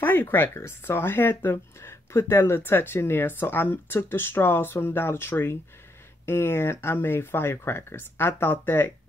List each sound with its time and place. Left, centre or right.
0.0 s speech: left